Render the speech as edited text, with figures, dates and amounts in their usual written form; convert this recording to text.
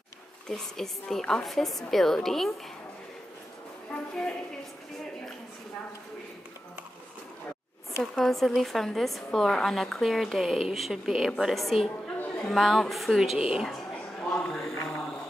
This is the office building. From here, if it's clear, you can see Mount Fuji. Supposedly from this floor on a clear day, you should be able to see Mount Fuji.